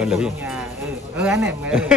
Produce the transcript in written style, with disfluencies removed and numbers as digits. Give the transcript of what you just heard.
เหรอพี่ เออ อันนี้